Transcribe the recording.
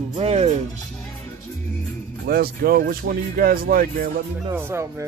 Red. Let's go. Which one do you guys like, man? Let me know. Out, man.